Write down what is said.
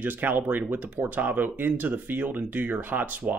You just calibrated with the Portavo into the field and do your hot swap.